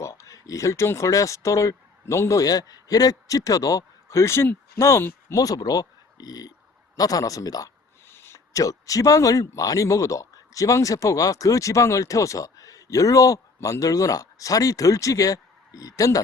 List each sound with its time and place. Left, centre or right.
0.0 s speech: left
2.4 s a man's voice: left
5.3 s speech: left
8.0 s a sound: left
8.5 s speech: left